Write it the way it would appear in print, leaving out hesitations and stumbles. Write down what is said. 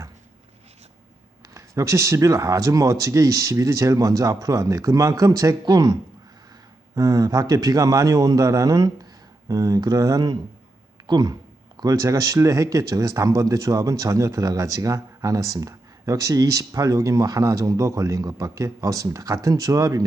역시 11 아주 멋지게 이 11이 제일 먼저 앞으로 왔네요. 그만큼 제 꿈, 밖에 비가 많이 온다라는 그러한 꿈, 그걸 제가 신뢰했겠죠. 그래서 단번대 조합은 전혀 들어가지가 않았습니다. 역시 28 여기 뭐 하나 정도 걸린 것밖에 없습니다. 같은 조합입니다.